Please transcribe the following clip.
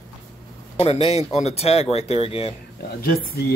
On the name on the tag right there again. Just the